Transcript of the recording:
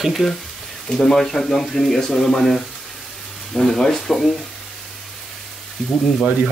Trinke. Und dann mache ich halt nach dem Training erstmal meine Reisflocken. Die guten, weil die